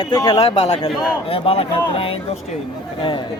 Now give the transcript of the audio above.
এতে খেলায় বালা খেলে। বালা খেলতে নাই 10টা। হ্যাঁ।